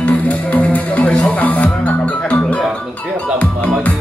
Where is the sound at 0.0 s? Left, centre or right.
Left.